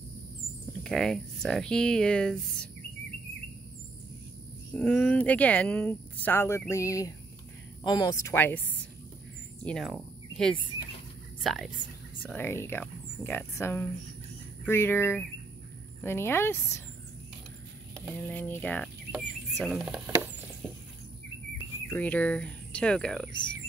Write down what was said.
Okay, so he is, again, solidly almost twice, you know, his size. So there you go. You got some breeder lineatus, and then you got some breeder Togos.